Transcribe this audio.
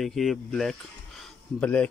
देखिए ब्लैक।